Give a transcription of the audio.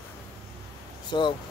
So.